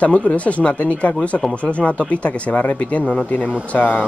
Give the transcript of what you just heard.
Está muy curioso, es una técnica curiosa, como solo es una autopista que se va repitiendo, no tiene mucha.